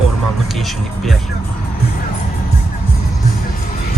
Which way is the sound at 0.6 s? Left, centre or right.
Centre.